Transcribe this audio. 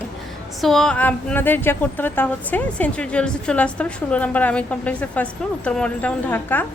So আপনাদের যা করতে হবে তা হচ্ছে সেঞ্চুরি জুয়েলার্সে চলে আসতে হবে, 16 নম্বর আমির কমপ্লেক্সের ফার্স্ট ফ্লোর, উত্তর মডেল টাউন, ঢাকা।